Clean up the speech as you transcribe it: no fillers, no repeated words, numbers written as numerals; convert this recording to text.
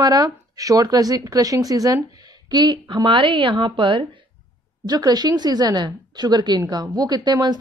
हमारा short crushing season, कि हमारे यहाँ पर जो क्रशिंग सीजन है शुगर केन का वो कितने मंथ्स।